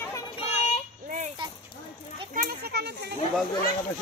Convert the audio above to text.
যেখানে সেখানে ফেলে।